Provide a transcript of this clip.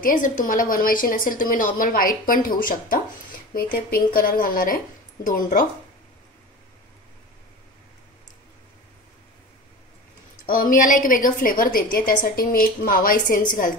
जर तुम्हाला बनवायची नसेल तुम्ही नॉर्मल व्हाईट पण ठेवू शकता. मी इथे पिंक कलर घालणार आहे, 2 ड्रॉप. मी याला एक वेगळं फ्लेवर देते, त्यासाठी मी एक मावा इसेन्स घालते.